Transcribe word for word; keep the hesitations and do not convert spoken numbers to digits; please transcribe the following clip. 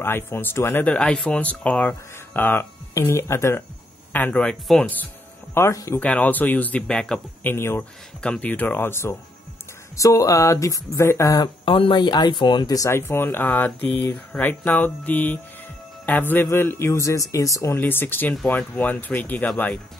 iPhones to another iPhones or uh, any other Android phones, or you can also use the backup in your computer also. So uh, the uh, on my iPhone, this iPhone, uh, the right now the available uses is only sixteen point one three gigabyte.